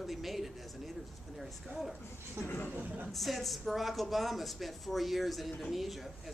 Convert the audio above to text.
Made it as an interdisciplinary scholar. Since Barack Obama spent 4 years in Indonesia as